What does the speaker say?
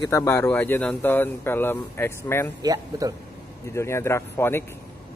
Kita baru aja nonton film X-Men. Ya, betul. Judulnya Dark Phoenix.